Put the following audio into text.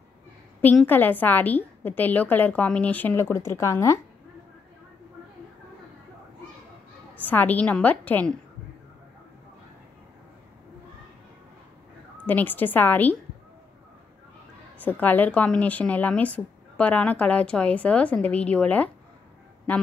Pink colour saree with yellow colour காம்பினேஷனில் கொடுத்துருக்காங்க. Saree number 10. The next saree. So colour combination எல்லாமே சூப்பரான colour choices இந்த வீடியோவில்.